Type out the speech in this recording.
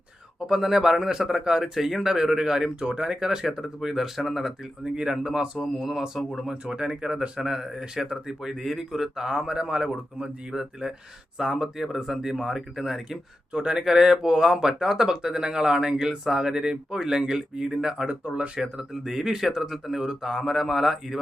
ഒപ്പം തന്നെ ഭരണി നക്ഷത്രക്കാർ ചെയ്യേണ്ട വേറൊരു കാര്യം, ചോറ്റാനിക്കര ക്ഷേത്രത്തിൽ പോയി ദർശനം നടത്തി, അല്ലെങ്കിൽ 2 മാസമോ 3 മാസമോ കൂടുമ്പോൾ ചോറ്റാനിക്കര ദർശന ക്ഷേത്രത്തിൽ പോയി ദേവിക്കൊരു താമരമാല കൊടുക്കുമ്പോൾ ജീവിതത്തിലെ സാമ്പത്തിക പ്രതിസന്ധി മാറിക്കിട്ടുന്നതായിരിക്കും. ചോറ്റാനിക്കരയെ പോകാൻ പറ്റാത്ത ഭക്തജനങ്ങളാണെങ്കിൽ, സാഹചര്യം ഇപ്പോൾ ഇല്ലെങ്കിൽ വീടിന്റെ അടുത്തുള്ള ക്ഷേത്രത്തിൽ, ദേവീ ക്ഷേത്രത്തിൽ തന്നെ ഒരു താമരമാല.